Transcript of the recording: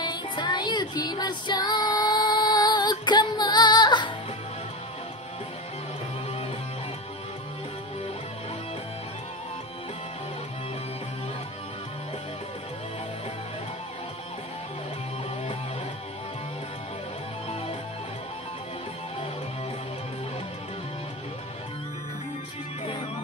さあ行きましょう。 Come on。